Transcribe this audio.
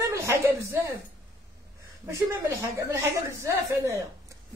ملحقه بزاف، ماشي ما ملحقه، ملحقه بزاف انايا.